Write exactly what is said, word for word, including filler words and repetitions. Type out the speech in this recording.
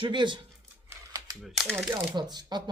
Şu bir. Şu beş. Ama bir altı at. Atma.